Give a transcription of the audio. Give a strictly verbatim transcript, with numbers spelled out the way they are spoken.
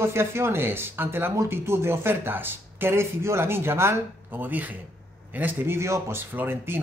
Negociaciones ante la multitud de ofertas que recibió Lamine Yamal, como dije en este vídeo, pues Florentino.